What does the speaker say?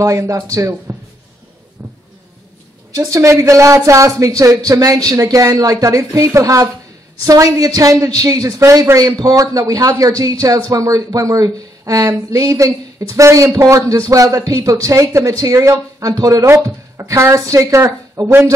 In that too. Just to maybe the lads asked me to mention again, like that if people have signed the attendance sheet, it's very, very important that we have your details when we're leaving. It's very important as well that people take the material and put it up, a car sticker, a window.